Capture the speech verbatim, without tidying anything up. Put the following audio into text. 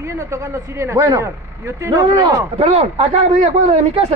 Siguiendo tocando sirena, bueno, señor. Y usted no, no, no, no, perdón, acá a media cuadra de mi casa.